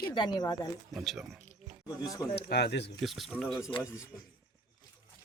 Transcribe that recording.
ధన్యవాదాలు. మంచిదమ్మా. తీసుకోండి. తీసుకో. అందరూ కలిసి వాయిస్ తీసుకోండి.